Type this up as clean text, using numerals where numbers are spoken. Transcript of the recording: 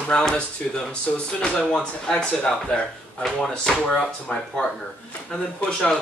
Roundness to them, so as soon as I want to exit out there, I want to square up to my partner and then push out.